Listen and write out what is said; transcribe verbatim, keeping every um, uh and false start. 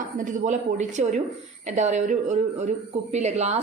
എന്നിട്ട് ഇതുപോലെ പൊടിച്ച ഒരു എന്താ പറയുക ഒരു ഒരു ഒരു കുപ്പിയിലെ ഗ്ലാസ്.